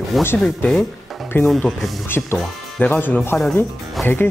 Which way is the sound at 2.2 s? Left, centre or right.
Centre.